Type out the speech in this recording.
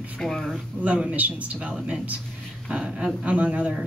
For low emissions development, among other